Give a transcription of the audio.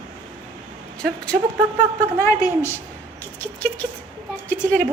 Çabuk çabuk, bak bak bak neredeymiş. Git git git git. Git ileri.